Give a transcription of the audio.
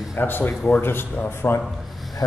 Absolutely gorgeous front.